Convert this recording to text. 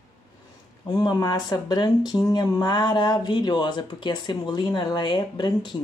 Uma massa branquinha maravilhosa, porque a semolina ela é branquinha.